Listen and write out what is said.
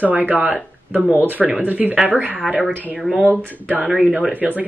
So I got the molds for new ones. If you've ever had a retainer mold done or you know what it feels like,